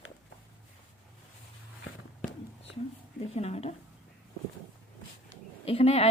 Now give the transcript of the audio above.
আচ্ছা, দেখে নাও এটা। এখানে।